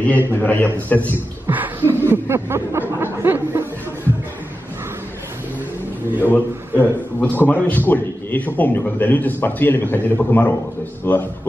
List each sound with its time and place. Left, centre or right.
0.0 s a man's voice: left
1.5 s snicker: right
3.0 s speech: right
6.2 s a man's voice: left